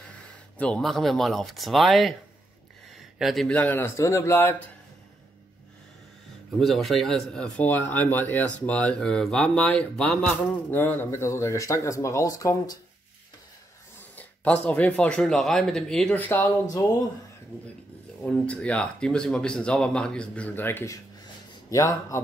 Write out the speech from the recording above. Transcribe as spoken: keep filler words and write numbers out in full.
So, machen wir mal auf zwei. Je nachdem, wie lange das drinne bleibt. Da muss ja wahrscheinlich alles äh, vorher einmal erstmal äh, warm, warm machen, ne, damit da so der Gestank erstmal rauskommt. Passt auf jeden Fall schön da rein mit dem Edelstahl und so. Und ja, die müssen wir mal ein bisschen sauber machen, die ist ein bisschen dreckig. Ja, aber